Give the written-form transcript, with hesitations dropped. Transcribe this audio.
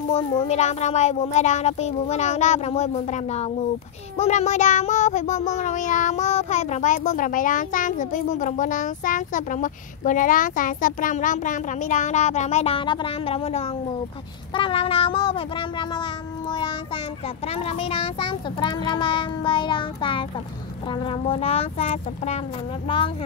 4 4 ដង8 4 3ដង12 4 1ដង16 4 5ដង1 4 6ដង24 4 6ដង28 4 8ដង32 4 9ដង36 4ដង45ដង5 7ដង18ដង15 9ដង25 5ដង25 5 1ដង35 7ដង35 8ដង45 9ដង45 5ដង។